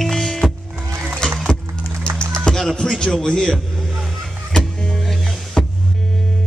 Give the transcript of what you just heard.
Got a preacher over here.